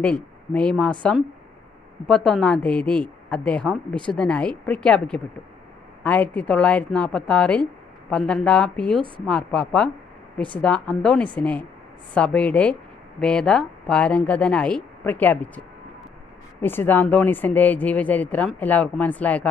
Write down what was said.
May മാസം 31-ാം തീയതി അദ്ദേഹം വിശുദ്ധനായി പ്രഖ്യാപിക്കപ്പെട്ടു. 1946 12-ാം പിയൂസ് മാർപ്പാപ്പ വിശുദ്ധ അന്തോണീസിനെ സഭയുടെ വേദ പാരംഗതനായി പ്രഖ്യാപിച്ചു. വിശുദ്ധ അന്തോണീസിന്റെ ജീവചരിത്രം എല്ലാവർക്കും മനസ്സിലായ.